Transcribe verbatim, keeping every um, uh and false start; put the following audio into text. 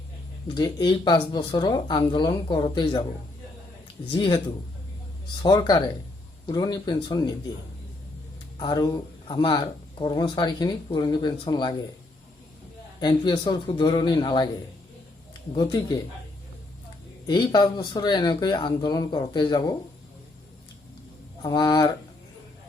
যে এই পাঁচ বছৰো আন্দোলন কৰোঁতেই যাব, যিহেতু চৰকাৰে পুৰণি পেঞ্চন নিদিয়ে আৰু আমাৰ কৰ্মচাৰীখিনিক পুৰণি পেঞ্চন লাগে, এন পি এছৰ শুধৰণি নালাগে। গতিকে এই পাঁচ বছৰে এনেকৈ আন্দোলন কৰোঁতে যাব। আমাৰ।